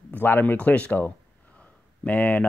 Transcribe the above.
Wladimir Klitschko. Man,